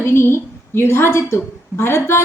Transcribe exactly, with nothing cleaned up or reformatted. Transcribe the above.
విని యుధాజిత్తు భరద్వాజ.